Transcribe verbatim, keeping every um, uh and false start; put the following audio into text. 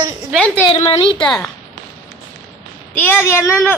Vente, hermanita. Tía Diana no.